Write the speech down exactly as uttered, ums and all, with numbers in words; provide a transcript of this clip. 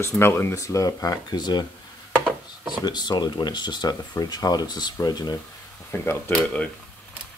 Just melting this Lurpak because uh, it's a bit solid when it's just out the fridge, harder to spread, you know. I think that'll do it though.